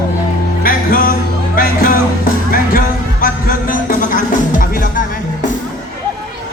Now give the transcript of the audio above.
แบ่งครึ่งแบ่งครึ่งแบ่งครึ่งบัตรครึ่งหนึ่งกรรมการอ่ะพี่รับได้ไหม